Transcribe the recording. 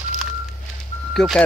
O que eu quero